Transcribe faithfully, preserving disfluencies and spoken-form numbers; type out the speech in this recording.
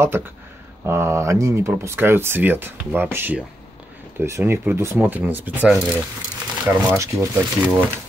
Они не пропускают свет вообще. То есть у них предусмотрены специальные кармашки вот такие вот.